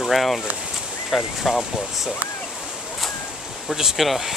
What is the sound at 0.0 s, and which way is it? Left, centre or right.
Speech, centre.